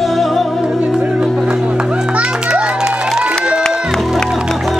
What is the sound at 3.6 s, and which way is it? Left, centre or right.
Music, centre.